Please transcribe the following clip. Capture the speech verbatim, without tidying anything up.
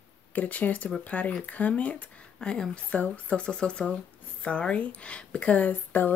get a chance to reply to your comments, I am so, so, so, so, so sorry, because the